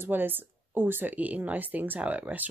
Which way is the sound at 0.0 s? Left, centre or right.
Right.